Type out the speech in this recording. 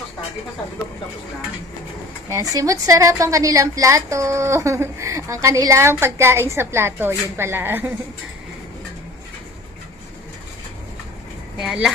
Di ba sabi ko kung tapos na? Ayan, simot sarap ang kanilang plato. Ang kanilang pagkain sa plato. Yun pala. Ayan,